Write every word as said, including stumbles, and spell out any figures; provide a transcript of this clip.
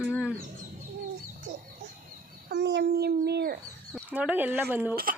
ಹ್ಞೂ ನೋಡು, ಎಲ್ಲ ಬಂದವು.